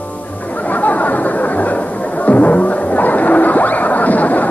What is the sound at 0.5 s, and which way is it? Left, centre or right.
Chatter, left.